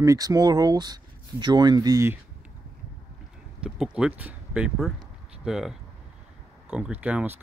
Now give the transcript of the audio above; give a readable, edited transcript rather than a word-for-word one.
Make smaller holes to join the booklet paper to the concrete canvas.